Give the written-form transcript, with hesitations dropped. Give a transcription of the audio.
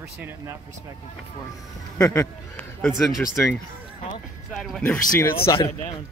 Never seen it in that perspective before. That's interesting. Huh? Sideways. Never seen it side down.